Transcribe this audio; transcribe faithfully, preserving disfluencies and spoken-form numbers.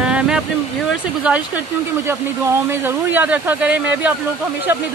मैं अपने व्यूअर्स से गुजारिश करती हूँ कि मुझे अपनी दुआओं में ज़रूर याद रखा करें। मैं भी आप लोगों को हमेशा अपनी।